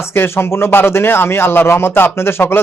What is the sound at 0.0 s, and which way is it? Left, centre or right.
Speech, left.